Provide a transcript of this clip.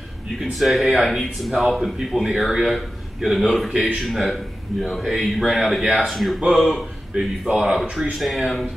You can say, hey, I need some help, and people in the area get a notification that, you know, hey, you ran out of gas in your boat, maybe you fell out of a tree stand.